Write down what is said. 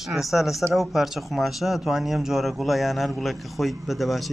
ئێستا لەسەر ئەو پارچە قوماشە توانی ئەم جۆرە گوڵە یان هەر گوڵێک کە خۆی بە دەباشەی.